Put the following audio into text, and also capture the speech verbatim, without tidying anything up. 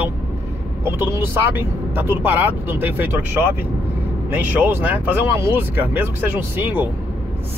Como todo mundo sabe, tá tudo parado, não tenho feito workshop, nem shows, né? Fazer uma música, mesmo que seja um single,